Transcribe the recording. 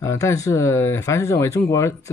但是凡是认为中国。